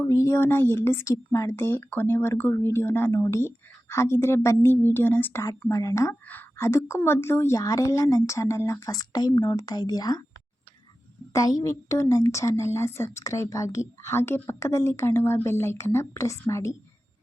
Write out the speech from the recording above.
ವಿಡಿಯೋನ ಎಲ್ಲೂ ಸ್ಕಿಪ್ ಮಾಡದೆ ಕೊನೆವರೆಗೂ ವಿಡಿಯೋನ ನೋಡಿ. ಹಾಗಿದ್ರೆ ಬನ್ನಿ, ವಿಡಿಯೋನ ಸ್ಟಾರ್ಟ್ ಮಾಡೋಣ. ಅದಕ್ಕೂ ಮೊದಲು ಯಾರೆಲ್ಲ ನನ್ನ ಚಾನಲ್ನ ಫಸ್ಟ್ ಟೈಮ್ ನೋಡ್ತಾ ಇದ್ದೀರಾ, ದಯವಿಟ್ಟು ನನ್ನ ಚಾನಲ್ನ ಸಬ್ಸ್ಕ್ರೈಬ್ ಆಗಿ, ಹಾಗೆ ಪಕ್ಕದಲ್ಲಿ ಕಾಣುವ ಬೆಲ್ಲೈಕನ್ನ ಪ್ರೆಸ್ ಮಾಡಿ.